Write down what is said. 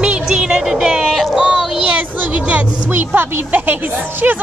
Meet Dina today. Oh yes, look at that sweet puppy face. She has